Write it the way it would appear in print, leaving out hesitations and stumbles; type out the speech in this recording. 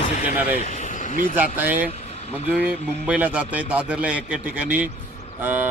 देणार आहे. मी जात आहे म्हणजे मुंबईला जात आहे, दादरला एका ठिकाणी.